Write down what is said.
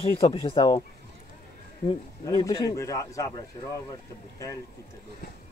I co by się stało? Nie by się. Musieliby zabrać rower, te butelki, tego.